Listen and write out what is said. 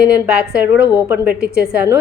నేను back side కూడా open పెట్టించేసాను.